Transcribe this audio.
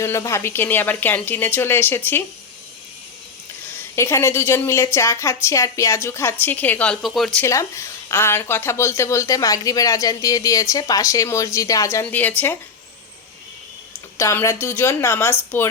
জন্য ভাবিকে নিয়ে আবার ক্যান্টিনে চলে এসেছি। এখানে দুজন মিলে চা খাচ্ছি আর পেঁয়াজু খাচ্ছি, খেয়ে গল্প করছিলাম। আর কথা বলতে বলতে মাগরিবের আজান দিয়ে দিয়েছে, পাশে মসজিদে আজান দিয়েছে। তো আমরা দুজন নামাজ পড়ে।